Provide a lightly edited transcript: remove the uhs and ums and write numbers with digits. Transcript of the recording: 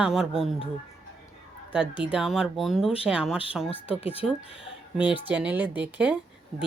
আমার বন্ধু, তার দিদা আমার বন্ধু, সে আমার সমস্ত কিছু মেয়ের চ্যানেলে দেখে।